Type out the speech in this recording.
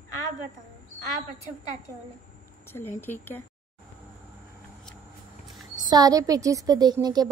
आप बताओ, आप अच्छे बताते हो ना। चलें ठीक है। सारे पेजेस पे देखने के।